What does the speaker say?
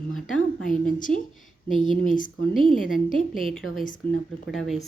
అనమాట. పైనుంచి నెయ్యిని వేసుకోండి, లేదంటే ప్లేట్లో వేసుకున్నప్పుడు కూడా.